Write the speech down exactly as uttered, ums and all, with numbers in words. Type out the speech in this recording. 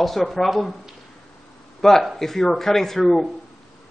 Also a problem. But if you were cutting through